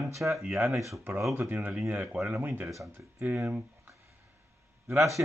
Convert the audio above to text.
Y Ana y sus productos tienen una línea de acuarela muy interesante. Gracias.